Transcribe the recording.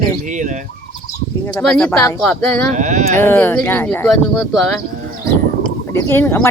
ต็มที่เลย กินกันสบาย วันนี้ปลากรอบด้วยนะ เออ ได้กินอยู่ตัวหนึ่งคนตัวไหม เดี๋ยวกินเอา